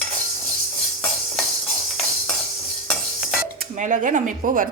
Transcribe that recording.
மிளகை நம்ம இப்போ வறுத்து.